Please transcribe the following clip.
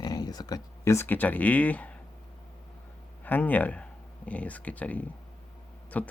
예, 6개짜리 한 열, 예, 6개짜리.